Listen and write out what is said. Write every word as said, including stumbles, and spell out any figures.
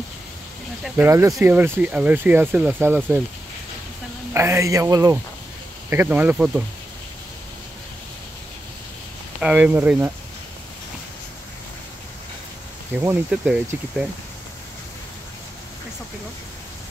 Pero hazle así, a ver si, a ver si hace las alas él. Ay, ya voló. Deja tomar la foto. A ver, mi reina. Qué bonita te ve, chiquita, ¿eh? Es sopilote.